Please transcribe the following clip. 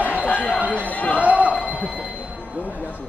昔は。